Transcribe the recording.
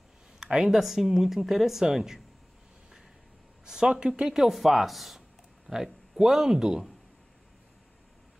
Ainda assim, muito interessante. Só que o que que eu faço? Quando